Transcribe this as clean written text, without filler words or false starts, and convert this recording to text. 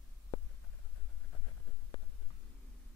(no speech)